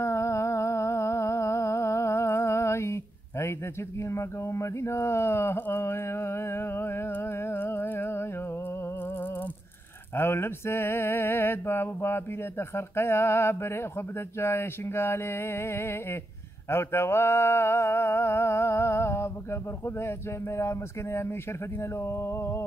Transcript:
Hey te çi dikî li Meke û Medîna. Ew libsêt bab û bapîrê te xerqeya berê xwe bide çayê Şingalê. Ew tewaf bike ber xwe bê çê mêran meskenê Emîr Şerfedîne lo.